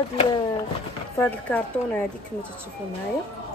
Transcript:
في هاد الكرتونه هذه كما تشوفوا معايا.